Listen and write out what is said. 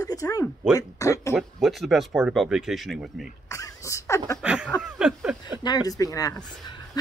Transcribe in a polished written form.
A good time. What's the best part about vacationing with me? Shut up. Now you're just being an ass.